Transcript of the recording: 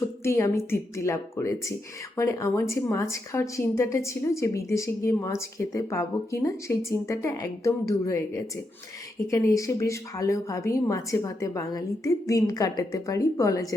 সত্যিই আমি তৃপ্তি লাভ করেছি। মানে আমার যে মাছ খাওয়ার চিন্তাটা ছিল যে বিদেশে গিয়ে মাছ খেতে পাবো কি না, সেই চিন্তাটা একদম দূর হয়ে গেছে। এখানে এসে বেশ ভালোভাবেই মাছে ভাতে বাঙালিতে দিন কাটাতে পারি বলা যায়।